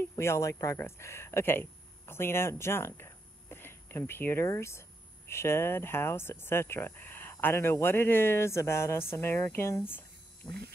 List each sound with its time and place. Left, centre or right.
0.2 s speech: left
0.7 s speech: left
9.8 s a sound: left